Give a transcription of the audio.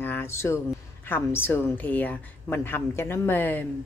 Sườn, hầm sườn thì mình hầm cho nó mềm.